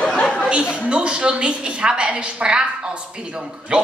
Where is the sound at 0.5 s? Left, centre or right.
Right.